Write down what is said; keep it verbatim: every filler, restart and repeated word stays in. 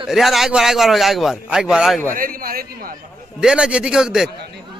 রিহান, একবার একবার হোক, একবার একবার একবার দে না, যেদিকে হোক দেখ।